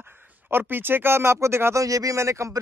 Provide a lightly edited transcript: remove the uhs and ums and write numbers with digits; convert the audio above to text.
और पीछे का मैं आपको दिखाता हूँ, ये भी मैंने कंपनी।